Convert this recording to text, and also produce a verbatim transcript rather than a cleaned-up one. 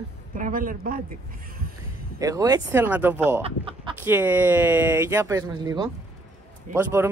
Traveler Buddy. Εγώ έτσι θέλω να το πω. Και για πες μας λίγο. Πώς μπορούμε.